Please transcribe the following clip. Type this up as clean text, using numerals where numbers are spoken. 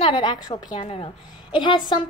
Not an actual piano note. It has some.